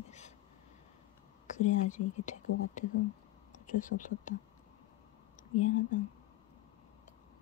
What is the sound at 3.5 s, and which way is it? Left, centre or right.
Speech, left.